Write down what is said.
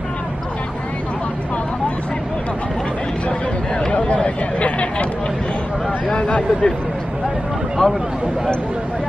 Yeah, that's a different. I wouldn't.